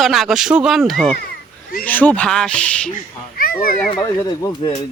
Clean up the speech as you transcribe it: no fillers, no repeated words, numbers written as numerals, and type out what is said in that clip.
না গো, সুগন্ধ, সুভাষ।